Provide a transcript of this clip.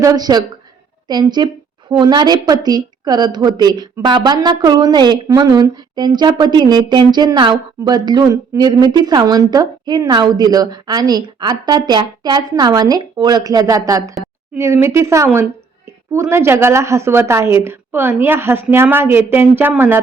दर्शक त्यांचे होणारे पती करत होते. बाबांना कळू नये म्हणून त्यांच्या पतीने त्यांचे नाव बदलून निर्मिती सावंत हे नाव दिलं आणि आता त्या त्याच नावाने ओळखल्या जातात. निर्मिती सावंत पूर्ण जगाला हसवत आहेत, पण या हसण्यामागे त्यांच्या मनात.